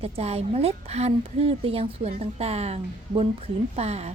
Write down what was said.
กระจายเมล็ดพันธุ์พืชไปยังส่วนต่างๆ บนผืนป่า